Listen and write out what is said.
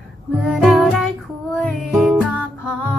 เมื่อเราได้คุยก็พอ